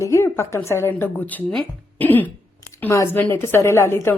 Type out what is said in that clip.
పక్కన సైలెంట్గా కూర్చుంది. మా హస్బెండ్ అయితే సరే లలిత.